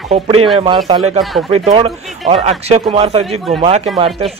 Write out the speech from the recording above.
खोपड़ी में मार साले का खोपड़ी तोड़। और अक्षय कुमार सर जी घुमा के मारते हैं।